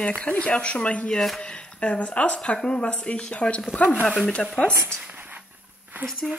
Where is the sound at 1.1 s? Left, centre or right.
Centre.